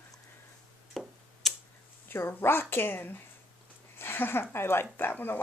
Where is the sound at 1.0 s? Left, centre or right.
Centre.